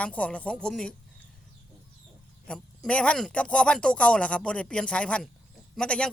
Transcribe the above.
ามคอกแล้วของผมนี่ ครับแม่พันธุ์กับพ่อพันธุ์ตัวเก่าแหละครับบ่ได้เปลี่ยนสายพันธุ์มันก็ยัง